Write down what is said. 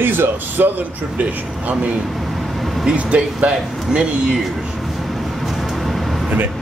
These are a Southern tradition. I mean, these date back many years. And